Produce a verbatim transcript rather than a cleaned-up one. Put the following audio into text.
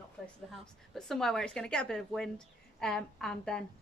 Not close to the house, but somewhere where it's gonna get a bit of wind, um, and then